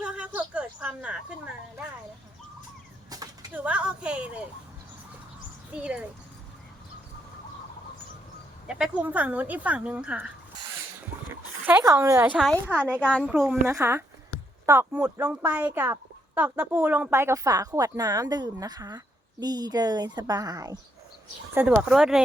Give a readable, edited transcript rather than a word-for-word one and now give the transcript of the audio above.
พื่อให้เกิดความหนาขึ้นมาได้นะคะ ถือว่าโอเคเลย ดีเลย เดี๋ยวไปคลุมฝั่งนู้นอีกฝั่งหนึ่งค่ะ ใช้ของเหลือใช้ค่ะในการคลุมนะคะ ตอกหมุดลงไปกับตอกตะปูลงไปกับฝาขวดน้ำดื่มนะคะ ดีเลยสบาย สะดวกรวดเร็ว